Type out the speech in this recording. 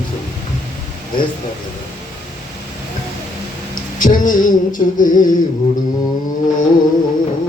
వేస్తున్నారు కదా. క్షమించు దేవుడు.